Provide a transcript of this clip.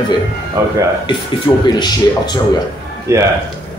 It. Okay. If you're being a shit, I'll tell you. Yeah.